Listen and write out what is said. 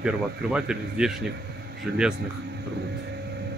Первооткрыватель здешних железных руд.